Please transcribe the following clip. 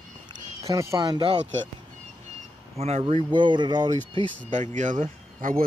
Kind of find out that when I rewelded all these pieces back together, I